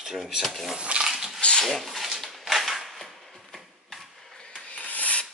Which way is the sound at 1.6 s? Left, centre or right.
Centre.